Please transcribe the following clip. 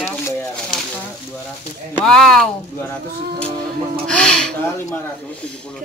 Pembayaran 200. Wow. 200, mohon maaf, juta 570.